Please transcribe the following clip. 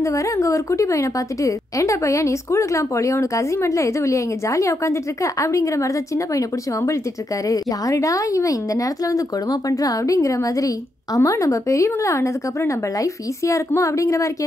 வர அங்க ஒரு குட்டி பையனை பார்த்துட்டு, ஏண்டா பையன் நீ ஸ்கூலுக்குலாம் போலியா, உனக்கு அசைன்மெண்ட்ல எதுவும் இல்லையா, இங்க ஜாலியா உட்காந்துட்டு இருக்க அப்படிங்கிற மாதிரி தான் சின்ன பையனை பிடிச்சி வம்பிழுத்துட்டு இருக்காரு. யாருடா இவன் இந்த நேரத்துல வந்து கொடுமை பண்றான் அப்படிங்கிற மாதிரி, அம்மா நம்ம பெரியவங்களா ஆனதுக்கு அப்புறம் நம்ம லைஃப் ஈஸியா இருக்குமா அப்படிங்கிற மாதிரி.